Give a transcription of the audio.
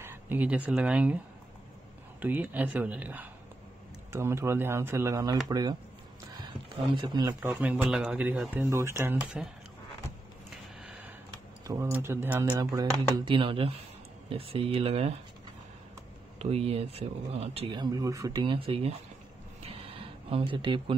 देखिए जैसे लगाएंगे तो ये ऐसे हो जाएगा, तो हमें थोड़ा ध्यान से लगाना भी पड़ेगा। तो हम इसे अपने लैपटॉप में एक बार लगा के दिखाते हैं दो स्टैंड से। थोड़ा सा ध्यान देना पड़ेगा कि गलती ना हो जाए। जैसे ये लगाए तो ये ऐसे होगा। हाँ ठीक है, बिल्कुल फिटिंग है, सही है। हम इसे टेप को